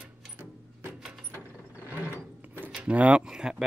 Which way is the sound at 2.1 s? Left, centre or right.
Right.